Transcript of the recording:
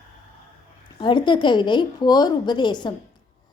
அடுத்த கவிதை போர் உபதேசம்.